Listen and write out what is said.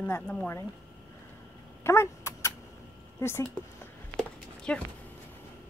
That in the morning. Come on, Lucy. Here.